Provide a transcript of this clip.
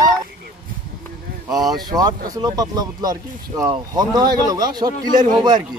Short আসলে পাতলা পাতলা আর কি, সন্ধ্যা হয়ে গেল গা, শর্ট ক্লিয়ার হবে আর কি।